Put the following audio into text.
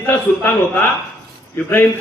सुलतान होता इब्राहिम.